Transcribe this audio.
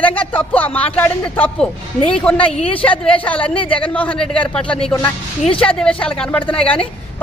విధంగా తప్పు, ఆ మాట్లాడింది తప్పు. నీకున్న ఈర్ష్య ద్వేషాలన్నీ జగన్మోహన్ రెడ్డి గారి పట్ల నీకున్న ఈర్ష్య ద్వేషాలు కనబడుతున్నాయి. కానీ